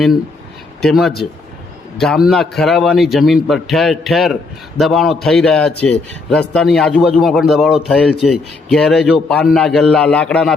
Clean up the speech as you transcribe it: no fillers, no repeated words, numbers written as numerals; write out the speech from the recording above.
તેમજ ગામના ખરાબાની જમીન પર ઠેર ઠેર દબાણો થઈ રહ્યા છે. રસ્તાની આજુબાજુમાં પણ દબાણો થયેલ છે. ગેરેજો, પાનના ગલ્લા, લાકડાના.